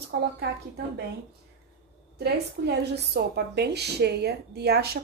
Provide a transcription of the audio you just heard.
Vamos colocar aqui também 3 colheres de sopa bem cheia de acha.